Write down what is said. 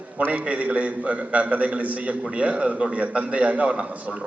புனை கைதிகளை கதைகளை செய்யக்கூடிய அதனுடைய தந்தையாக அவர் நம்ம சொல்றோம்.